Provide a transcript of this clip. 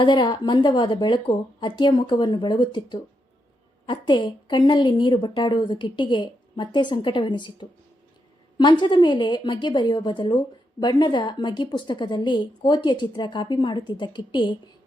ಅದರ ಮಂದವಾದ ಬೆಳಕು ಅತ್ತೆಯ ಮುಖವನ್ನು ಬೆಳಗುತ್ತಿತ್ತು. ಅತ್ತೆ ಕಣ್ಣಲ್ಲಿ ನೀರು ಬಟ್ಟಾಡುವುದು ಕಿಟ್ಟಿಗೆ ಮತ್ತೆ ಸಂಕಟವೆನಿಸಿತು. ಮಂಚದ ಮೇಲೆ ಮಗ್ಗಿ ಬರೆಯುವ ಬದಲು ಬಣ್ಣದ ಮಗ್ಗಿ ಪುಸ್ತಕದಲ್ಲಿ ಕೋತಿಯ ಚಿತ್ರ ಕಾಪಿ ಮಾಡುತ್ತಿದ್ದ ಕಿಟ್ಟಿ.